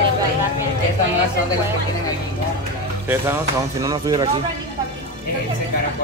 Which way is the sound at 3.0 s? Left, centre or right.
Centre.